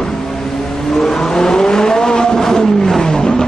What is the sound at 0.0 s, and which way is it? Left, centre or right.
Vehicle, centre.